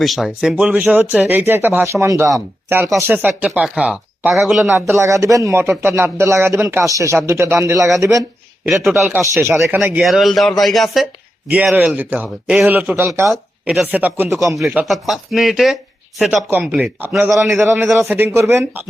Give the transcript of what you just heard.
বিষয়, সিম্পল বিষয় হচ্ছে এইটা একটা ভাসমান ড্রাম, চারপাশে চারটে পাখা, পাখাগুলো নাট দিয়ে লাগা দিবেন, মোটরটা নাট দিয়ে লাগা দিবেন, কাজ শেষ। আর দুইটা ডান্ডি লাগা দিবেন, এটা টোটাল কাজ শেষ। আর এখানে গিয়ার অয়েল দেওয়ার জায়গা আছে, গিয়ার অয়েল দিতে হবে। এই হলো টোটাল কাজ। এটা সেট কিন্তু কমপ্লিট, অর্থাৎ 5 মিনিটে set up complete. আপনারা যারা নিজেরা নিজেরা সেটিং করবেন।